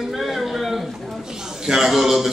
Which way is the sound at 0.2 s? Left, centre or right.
Centre.